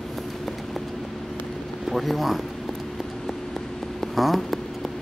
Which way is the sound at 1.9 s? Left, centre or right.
Centre.